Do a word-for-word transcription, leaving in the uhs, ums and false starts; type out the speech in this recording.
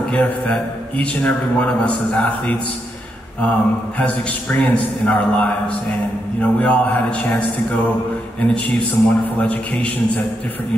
Gift that each and every one of us as athletes um, has experienced in our lives. And, you know, we all had a chance to go and achieve some wonderful educations at different